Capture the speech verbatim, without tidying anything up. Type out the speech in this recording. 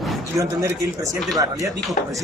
Dio a entender que el presidente, en realidad dijo que el presidente